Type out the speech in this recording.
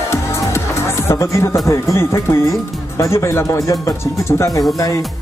Dạ vâng, kính thưa toàn thể quý vị khách quý, và như vậy là mọi nhân vật chính của chúng ta ngày hôm nay.